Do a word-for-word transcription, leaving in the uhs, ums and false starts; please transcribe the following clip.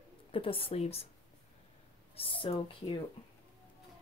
Look at the sleeves. So cute.